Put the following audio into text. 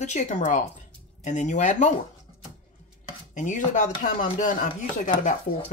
The chicken broth, and then you add more. And usually by the time I'm done, I've usually got about 4